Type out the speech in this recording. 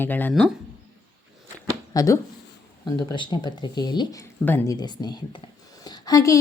ಅದು ಒಂದು ಪ್ರಶ್ನೆ ಪತ್ರಿಕೆಯಲ್ಲಿ ಬಂದಿದೆ ಸ್ನೇಹಿತರೆ. ಹಾಗೆ.